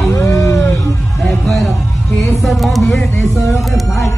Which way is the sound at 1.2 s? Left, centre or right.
Centre.